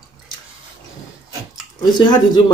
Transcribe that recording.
You say, how did you